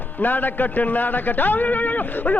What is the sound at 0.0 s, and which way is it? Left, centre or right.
Speech, left.